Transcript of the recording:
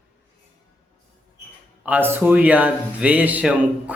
అసూయ, ద్వేషం,